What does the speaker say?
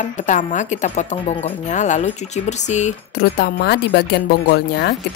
Pertama kita potong bonggolnya lalu cuci bersih. Terutama di bagian bonggolnya kita